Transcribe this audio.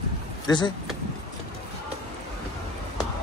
This.